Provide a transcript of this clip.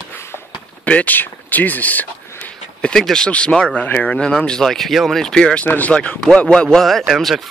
Bitch. Jesus. They think they're so smart around here, and then I'm just like, yo, my name's Pierce, and they're just like, what, what, what? And I'm just like,